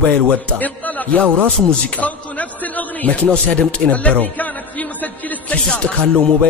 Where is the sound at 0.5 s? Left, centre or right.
Left.